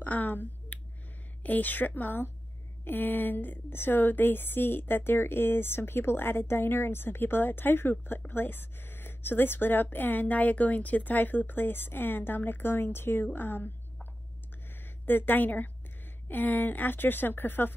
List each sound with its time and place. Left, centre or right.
0.0 s a woman's voice: left
14.7 s a woman's voice: left